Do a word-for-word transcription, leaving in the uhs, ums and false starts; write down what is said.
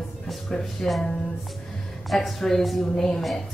Prescriptions, x-rays, you name it.